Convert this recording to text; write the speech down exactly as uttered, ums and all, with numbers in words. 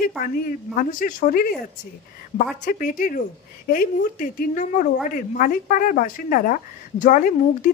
পানি মানুষের শরীরে যাচ্ছে, বাড়ছে পেটের রোগ। এই মুহূর্তে তিন নম্বর ওয়ার্ডের মালিকপাড়ার বাসিন্দারা জলে মুখ দিতে।